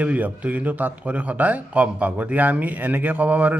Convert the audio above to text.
বিভৱটো কিন্তু তাতকৈ সদায় কম পাওঁ। গতিকে আমি এনেকৈ ক'ব পাৰোঁ।